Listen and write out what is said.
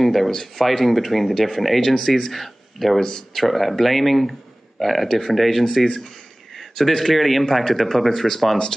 There was fighting between the different agencies. There was blaming at different agencies. So this clearly impacted the public's response.